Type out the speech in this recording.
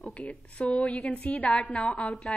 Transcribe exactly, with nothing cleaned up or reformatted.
Okay, so you can see that now outlier.